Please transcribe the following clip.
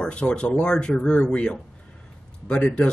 So it's a larger rear wheel, but it does